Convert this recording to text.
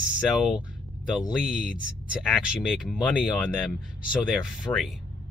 Sell the leads to actually make money on them so they're free.